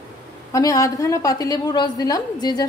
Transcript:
আমি আধখানা পাতিলেবুর রস দিলাম, যে যার।